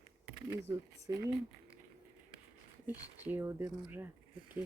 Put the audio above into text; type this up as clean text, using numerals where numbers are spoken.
І з оцим. І ще один уже такий.